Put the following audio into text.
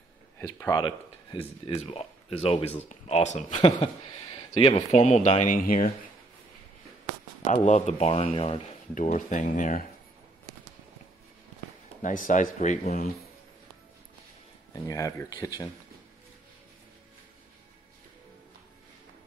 His product is always awesome. So you have a formal dining here. I love the barnyard door thing there. Nice sized great room. And you have your kitchen.